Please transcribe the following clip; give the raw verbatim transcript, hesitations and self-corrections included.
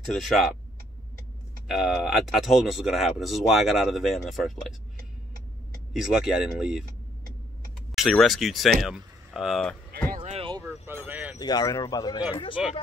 To the shop. Uh, I, I told him this was gonna happen. This is why I got out of the van in the first place. He's lucky I didn't leave. Actually rescued Sam. Uh, I got ran over by the van. He got ran over by the van. Look, look.